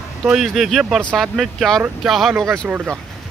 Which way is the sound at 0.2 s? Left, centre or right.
Centre.